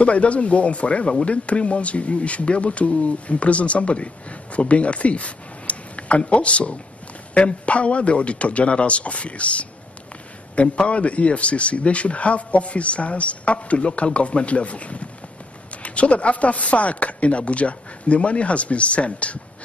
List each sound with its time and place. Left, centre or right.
0.0 s speech: left